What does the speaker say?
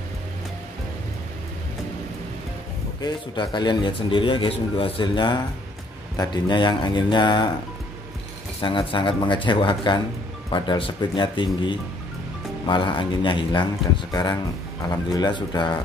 Oke, sudah kalian lihat sendiri ya guys untuk hasilnya. Tadinya yang anginnya sangat-sangat mengecewakan, padahal speednya tinggi, malah anginnya hilang, dan sekarang alhamdulillah sudah